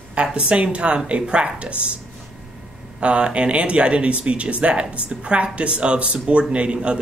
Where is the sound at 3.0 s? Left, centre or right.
Right.